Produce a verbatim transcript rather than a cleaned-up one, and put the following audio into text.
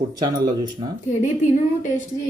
Food ఛానల్లో చూసిన. కేడి తిను, టేస్ట్.